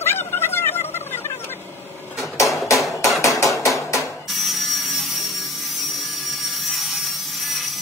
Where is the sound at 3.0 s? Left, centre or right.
Left.